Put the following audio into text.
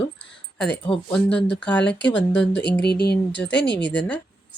ಅದೇ ಒಂದೊಂದು ಕಾಲಕ್ಕೆ ಒಂದೊಂದು ಇಂಗ್ರೀಡಿಯೆಂಟ್ ಜೊತೆ ನೀವು ಇದನ್ನು.